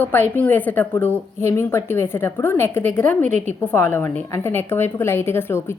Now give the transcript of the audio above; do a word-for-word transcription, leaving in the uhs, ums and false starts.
Piping వేసేటప్పుడు, hemming పట్టి వేసేటప్పుడు నెక్ దగ్గర మీరు ఈ టిప్పు ఫాలో అవ్వండి. అంటే నెక్ వైపుకు లైట్గా స్లోప్.